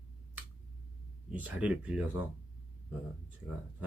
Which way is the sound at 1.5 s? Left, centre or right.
Centre.